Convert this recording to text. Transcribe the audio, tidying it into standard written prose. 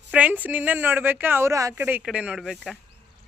Friends ನಿನ್ನನ್ನು ನೋಡ್ಬೇಕಾ, ಅವರು ಆ ಕಡೆ ಈ ಕಡೆ ನೋಡ್ಬೇಕಾ?